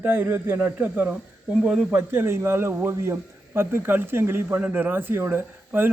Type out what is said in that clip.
27 நட்சத்திரம், 9 பச்சையினால் ஓவியம், 10 கல்ச்சங்கிலி, 12 ராசியோட, 11.